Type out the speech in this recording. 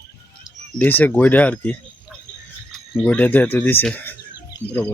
দিছে গইডা আর কি, গইডা দিয়ে দিছে। বড়।